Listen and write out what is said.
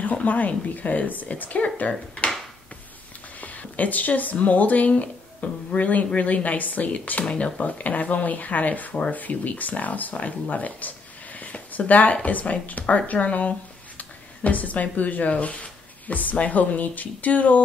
I don't mind because it's character. It's just molding really, really nicely to my notebook, and I've only had it for a few weeks now, so I love it. So that is my art journal. This is my Bujo. This is my Hobonichi Doodle.